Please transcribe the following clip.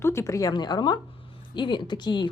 Тут і приємний аромат, і він такий.